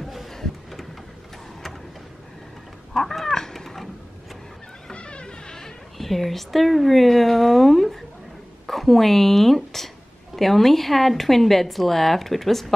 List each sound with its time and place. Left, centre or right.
0.0 s a sound: centre
2.9 s cat: centre
4.9 s vehicle: left
5.6 s a woman's voice: centre